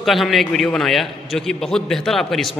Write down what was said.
कल हमने एक वीडियो बनाया जो कि बहुत बेहतर आपका रिस्पॉन्स।